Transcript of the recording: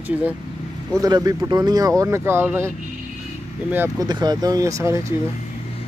चीज़ें। उधर अभी पटोनिया और निकाल रहे हैं, ये मैं आपको दिखाता हूँ ये सारी चीज़ें।